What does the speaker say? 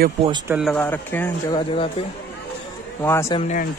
ये पोस्टर लगा रखे हैं जगह जगह पे, वहाँ से हमने।